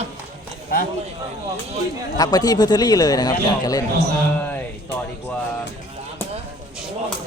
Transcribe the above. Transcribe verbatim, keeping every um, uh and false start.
ทักไปที่เพอร์เทอรี่เลยนะครับ อยากจะเล่น เอ้ยต่อดีกว่า